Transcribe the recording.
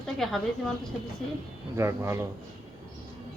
থেকে হাফেজি মাদ্রাসা দিছি। যাক, ভালো।